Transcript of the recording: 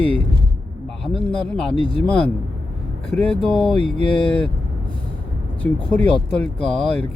많은 날은 아니지만 그래도 이게 지금 콜이 어떨까 이렇게.